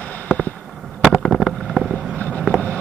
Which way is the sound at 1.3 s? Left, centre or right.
Centre.